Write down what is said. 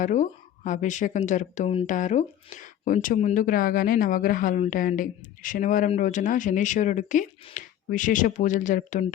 అభిషేకం జరుపుతూ ఉంటారు. కొంచెం ముందుకు రాగానే నవగ్రహాలు ఉంటాయండి. శనివారం రోజున శనీశ్వరుడికి విశేష పూజలు జరుపుతుంటారు.